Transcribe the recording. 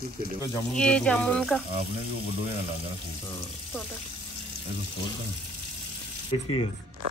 ये जामुन का आपने भी वो बडो ला देना पौधा। देखिए।